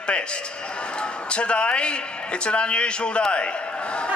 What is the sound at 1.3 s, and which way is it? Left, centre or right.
A man's voice, left.